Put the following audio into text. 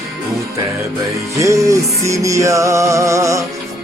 У тебе є сім'я.